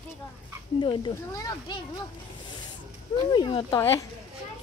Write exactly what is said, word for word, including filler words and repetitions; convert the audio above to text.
Bigger. Do do. It's a little big. Look. Ui, mà to.